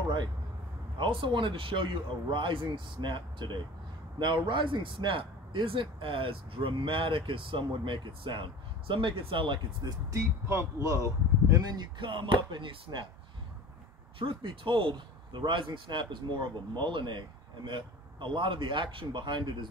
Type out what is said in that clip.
All right, I also wanted to show you a rising snap today. Now, a rising snap isn't as dramatic as some would make it sound. Some make it sound like it's this deep pump low, and then you come up and you snap. Truth be told, the rising snap is more of a moulinet, and that a lot of the action behind it is